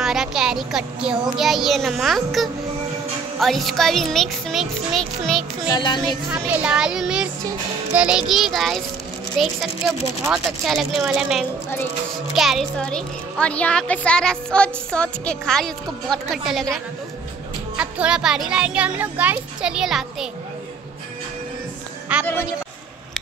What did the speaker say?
हमारा carry cut के हो गया ये नमक, और इसको अभी mix mix mix mix mix mix. यहाँ पे लाल मिर्च डलेगी गाइस, देख सकते हो बहुत अच्छा लगने वाला है मैंगो, अरे कैरी सॉरी। और यहाँ पे सारा सोच सोच के खा रही, उसको बहुत खट्टा लग रहा है। अब थोड़ा पानी लाएंगे हम लोग गाइस, चलिए लाते हैं आपको।